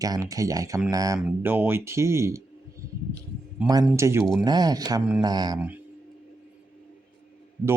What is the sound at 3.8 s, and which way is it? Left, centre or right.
Speech, centre.